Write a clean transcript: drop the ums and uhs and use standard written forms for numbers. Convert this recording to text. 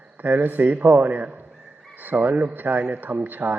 แต่ฤาษีพ่อเนี่ย สอนลูกชายเนี่ยทำฌาน